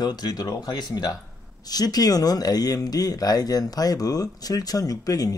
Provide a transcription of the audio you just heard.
드리도록 하겠습니다. CPU는 AMD Ryzen 5 7600입니다.